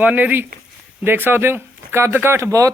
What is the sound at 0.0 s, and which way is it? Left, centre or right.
A man's voice, right.